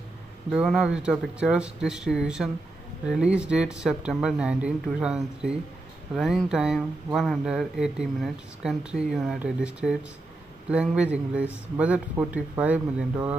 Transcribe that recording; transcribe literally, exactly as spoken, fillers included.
Buena Vista Pictures Distribution. Release date September nineteenth, two thousand three. Running time one hundred eighty minutes. Country United States. Language English. Budget forty-five million dollars.